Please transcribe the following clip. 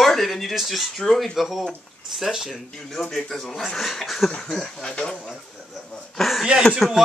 Recorded and you just destroyed the whole session. You know Nick doesn't like that. I don't like that that much. Yeah, you should have.